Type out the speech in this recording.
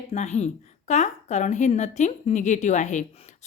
नाही. का? कारण हे नथिंग निगेटिव्ह आहे.